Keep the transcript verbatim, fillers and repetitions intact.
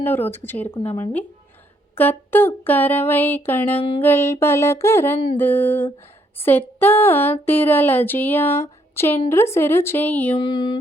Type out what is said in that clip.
రోజుకు చేరుకున్నామండి. కత్తు కరవై కణంగల్ పలకరందు సెత్తార్ తిరలజియా చెండ్రు సెరు చెయ్யும்.